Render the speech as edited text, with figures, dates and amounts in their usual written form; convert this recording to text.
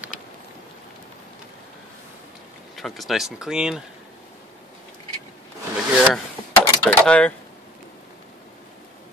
Trunk is nice and clean. Under here, got the spare tire.